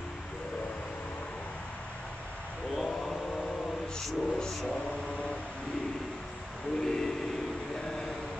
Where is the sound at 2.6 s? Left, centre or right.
Centre.